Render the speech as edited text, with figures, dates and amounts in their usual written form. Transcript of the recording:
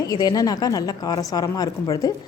இது என்னன்னாக்கா நல்லா காரசாரமாக இருக்கும் பொழுது.